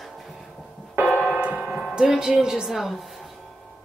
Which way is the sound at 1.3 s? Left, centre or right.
Right.